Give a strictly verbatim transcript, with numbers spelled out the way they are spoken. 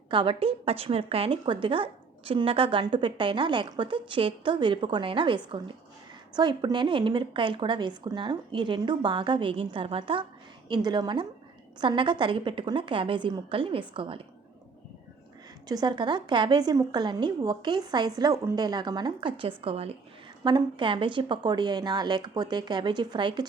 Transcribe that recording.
కాబట్టి పచ్చిమిరపకాయని కొద్దిగా చిన్నగా గంటు పెట్టైనా లేకపోతే చేత్తో విరుపుకొనైనా వేసుకోండి. సో ఇప్పుడు నేను ఎండుమిరపకాయలు కూడా వేసుకున్నాను. ఈ రెండు బాగా వేగిన తర్వాత ఇందులో మనం సన్నగా తరిగి పెట్టుకున్న క్యాబేజీ ముక్కల్ని వేసుకోవాలి. చూసారు కదా, క్యాబేజీ ముక్కలన్నీ ఒకే సైజులో ఉండేలాగా మనం కట్ చేసుకోవాలి. మనం క్యాబేజీ పకోడీ అయినా లేకపోతే క్యాబేజీ ఫ్రైకి.